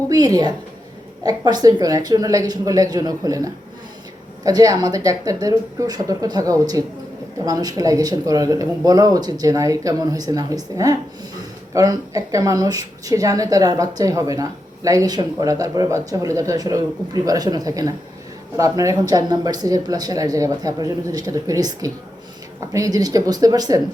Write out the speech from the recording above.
খুবই রেয়ার, 1%ও না, 100 লাইগেশন করলে একজনও খোলে না। কাজে আমাদের ডাক্তারদেরও একটু সতর্ক থাকা উচিত একটা মানুষকে লাইগেশন করার জন্য, এবং বলা উচিত যে না এই কেমন হয়েছে না হয়েছে। হ্যাঁ, কারণ একটা মানুষ সে জানে তার আর বাচ্চাই হবে না, লাইগেশন করা, তারপরে বাচ্চা হলে তার আসলে ওরকম প্রিপারেশনও থাকে না। আর আপনার এখন 4 number caesar plus সেলাইয়ের জায়গায় ব্যথা, আপনার জন্য জিনিসটা তো একটু রিস্কি। আপনি এই জিনিসটা বুঝতে পারছেন?